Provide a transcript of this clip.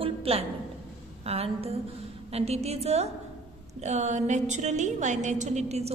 Planet, and it is a naturally, by naturally it is.